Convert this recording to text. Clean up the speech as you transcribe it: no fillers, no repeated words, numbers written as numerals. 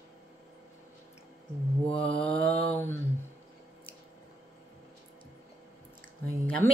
Wow. Yummy.